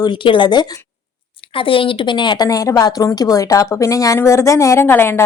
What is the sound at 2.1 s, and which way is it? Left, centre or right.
Speech, left.